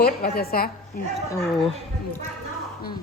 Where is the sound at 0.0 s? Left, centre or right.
Left.